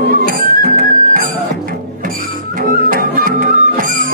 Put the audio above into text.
(no speech)